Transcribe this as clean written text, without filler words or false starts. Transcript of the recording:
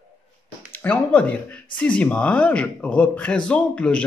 Et on va dire, ces images représentent le